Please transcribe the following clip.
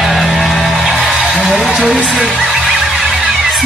Como dicho dice.